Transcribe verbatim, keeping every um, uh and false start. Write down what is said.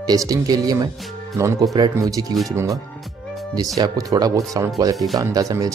Testing के लिए मैं non copyright music use लूँगा, जिससे आपको थोड़ा बहुत साउंड क्वालिटी का अंदाज़ा मिल।